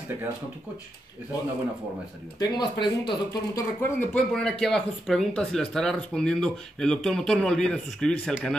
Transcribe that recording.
Y te quedas con tu coche. Esa es una buena forma de salir. Tengo más preguntas, doctor Motor. Recuerden que pueden poner aquí abajo sus preguntas y las estará respondiendo el doctor Motor. No olviden suscribirse al canal.